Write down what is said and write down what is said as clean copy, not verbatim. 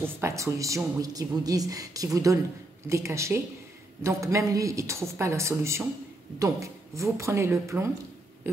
Trouve pas de solution et qui vous disent, qui vous donne des cachets. Donc même lui, il ne trouve pas la solution. Donc vous prenez le plomb.